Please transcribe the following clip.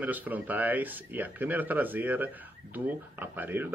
Câmeras frontais e a câmera traseira do aparelho.